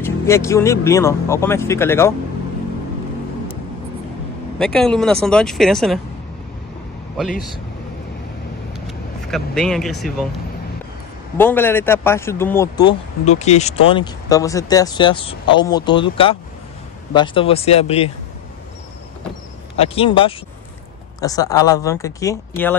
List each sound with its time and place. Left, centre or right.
0.0 s speech: centre
4.6 s speech: centre
8.8 s speech: centre
11.3 s speech: centre
19.8 s speech: centre